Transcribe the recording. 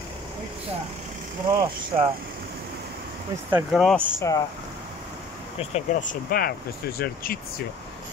Questo grosso bar, questo esercizio.